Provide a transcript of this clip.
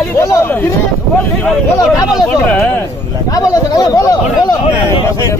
बोलो बोलो, क्या बोले? क्या बोले? बोलो बोलो।